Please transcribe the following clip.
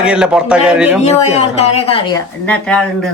പുറത്തൊക്കെ പിരിഞ്ഞു പോയ ആൾക്കാരെയൊക്കെ അറിയാം ഇന്ന് എത്ര ആളുണ്ട്.